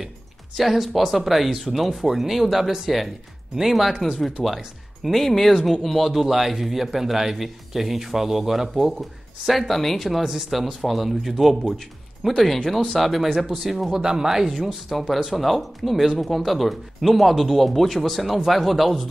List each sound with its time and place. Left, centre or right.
0.6 s speech: centre
3.7 s speech: centre
5.2 s speech: centre
6.2 s speech: centre
9.5 s speech: centre
10.0 s speech: centre
14.0 s speech: centre
14.9 s speech: centre